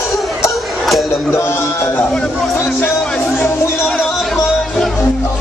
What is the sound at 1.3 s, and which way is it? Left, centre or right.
Speech, left.